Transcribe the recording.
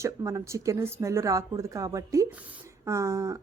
మనం chicken smell రాకూడదు కాబట్టి.